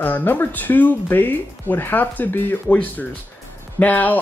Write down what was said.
Number two bait would have to be oysters. Now,